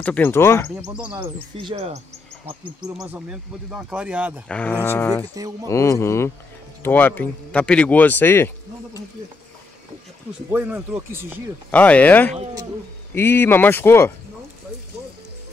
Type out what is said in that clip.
Tu pintou? Tá bem abandonado. Eu fiz já uma pintura mais ou menos para poder dar uma clareada. Ah, a gente vê que tem alguma coisa aqui. Top, hein? Tá perigoso isso aí? Não dá pra romper. É porque os boi não entrou aqui esses dias. Ah, é? Ih, mas machucou? Não, saiu fora.